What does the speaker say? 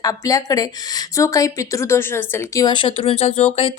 आपल्याकडे जो काही पितृदोष असेल किंवा शत्रूंचा जो काही